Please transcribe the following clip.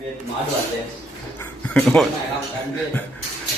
หมอด่วนเลย ไม่ครับอาจารย์เวช